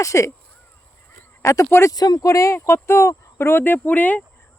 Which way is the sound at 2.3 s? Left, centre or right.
Left.